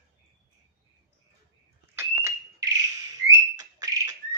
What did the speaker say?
(no speech)